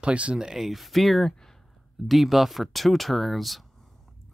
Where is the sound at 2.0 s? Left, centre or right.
Centre.